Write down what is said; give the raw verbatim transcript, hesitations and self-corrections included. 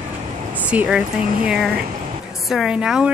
Sea earthing here. So right now we're